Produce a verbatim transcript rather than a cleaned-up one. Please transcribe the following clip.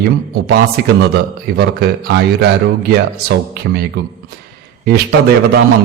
ഉപാസിക്കുന്നത് ഇവർക്ക് ആയുരാരോഗ്യ സൗഖ്യമേകും. ഇഷ്ടദേവതാ.